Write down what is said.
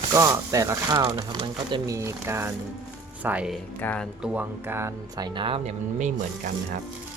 ก็แต่ละข้าวนะครับมันก็จะมีการใส่การตวงการใส่น้ำเนี่ยมันไม่เหมือนกันนะครับ